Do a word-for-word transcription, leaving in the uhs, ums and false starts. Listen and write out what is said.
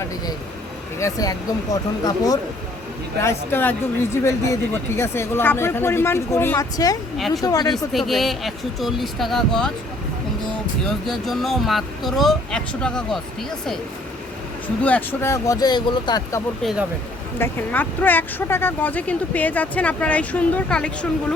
Design, ঠিক আছে? একদম কটন কাপড়, প্রাইসটাও একদম রিজনেবল দিয়ে দিব, ঠিক আছে? এগুলো আমরা এখানে কাপড়ের পরিমাণ বিক্রি করি কম আছে, দ্রুত অর্ডার একশো তিরিশ থেকে করতে হবে। একশো চল্লিশ টাকা গজ, কিন্তু ভিউয়ার্সদের জন্য মাত্র একশো টাকা গজ, ঠিক আছে? শুধু একশো টাকা গজে এগুলো তাঁত কাপড় পেয়ে যাবেন। দেখেন, মাত্র একশো টাকা গজে কিন্তু পেয়ে যাচ্ছেন আপনারা এই সুন্দর কালেকশনগুলো।